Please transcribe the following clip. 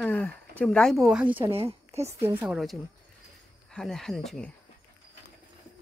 지금 라이브 하기 전에 테스트 영상으로 지금 하는 중이에요.